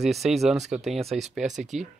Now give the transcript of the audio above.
16 anos que eu tenho essa espécie aqui.